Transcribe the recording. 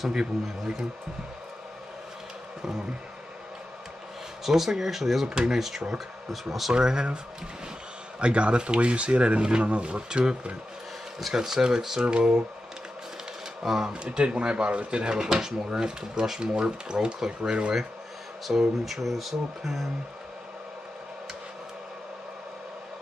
Some people might like them. So this thing actually is a pretty nice truck. This Rustler I have. I got it the way you see it. I didn't do none of the work to it, but it's got Sevic servo. It did when I bought it. It did have a brush motor in it, but the brush motor broke like right away. So I'm gonna try this little pen.